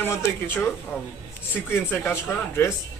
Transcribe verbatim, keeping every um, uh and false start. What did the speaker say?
মধ্যে কিছু সিকুয়েন্সের কাজ করা ড্রেস।